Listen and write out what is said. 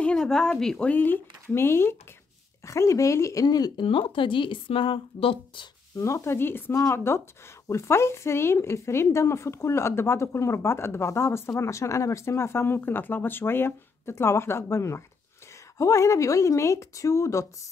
هنا بقى بيقول لي make، خلي بالي ان النقطة دي اسمها dot، النقطة دي اسمها dot، وال five frame، ال frame ده المفروض كله قد بعض، كل مربعات قد بعضها، بس طبعا عشان أنا برسمها فممكن اتلخبط شوية، تطلع واحدة أكبر من واحدة. هو هنا بيقول لي make two dots.